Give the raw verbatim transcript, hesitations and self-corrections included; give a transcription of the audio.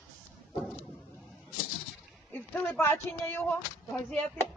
І в телебачення його, в газети.